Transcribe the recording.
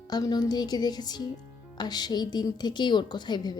আমি নন্দিনীকে দেখেছি আর সেই দিন থেকেই ওর কথাই ভেবে।